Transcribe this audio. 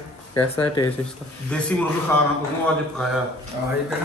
कैसा है टेस्ट इसका? देसी मुर्गी खा रहा हूँ, आज पकाया।